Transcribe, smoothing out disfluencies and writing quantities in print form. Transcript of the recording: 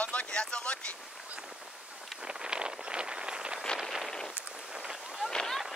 Unlucky, that's unlucky.